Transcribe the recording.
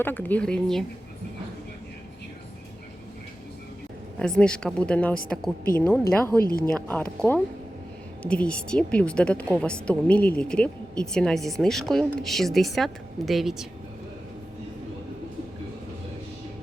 42 гривні. Знижка буде на ось таку піну для гоління Арко 200 плюс додатково 100 мл і ціна зі знижкою 69.